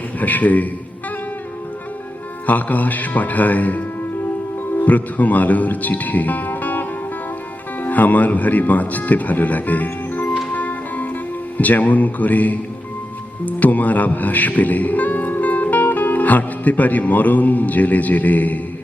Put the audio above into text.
ভাসে আকাশ পাঠায় প্রথম আলোর চিঠি। আমার ভারী বাঁচতে ভালো লাগে, যেমন করে তোমার আভাস পেলে হাঁটতে পারি মরণ জেলে জেলে।